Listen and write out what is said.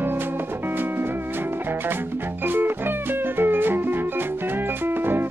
(no speech)